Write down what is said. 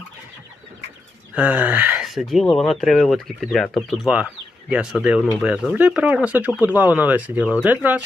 Сиділа вона три виводки підряд. Тобто два я садив, ну, бо я завжди переважно саджу по два, вона висиділа один раз.